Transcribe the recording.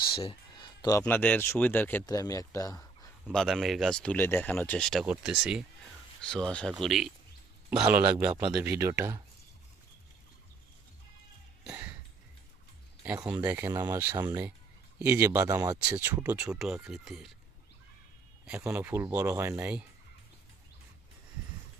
আসছে। তো আপনাদের সুবিধার ক্ষেত্রে আমি একটা বাদামের গাছ তুলে দেখানোর চেষ্টা করতেছি। সো আশা করি ভালো লাগবে আপনাদের ভিডিওটা। এখন দেখেন আমার সামনে এই যে বাদাম আছে ছোট ছোট আকৃতির, এখনো ফুল বড় হয় নাই।